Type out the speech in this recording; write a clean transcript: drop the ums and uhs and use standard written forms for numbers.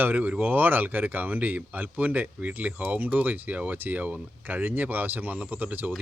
അവർ ഒരുപാട് ആൾക്കാർ കമൻറ്റ് ചെയ്യും, അൽപ്പുവിന്റെ വീട്ടിൽ ഹോം ടൂർ ചെയ്യാവോ ചെയ്യാവോ എന്ന്. കഴിഞ്ഞ പ്രാവശ്യം വന്നപ്പോൾ തൊട്ട്.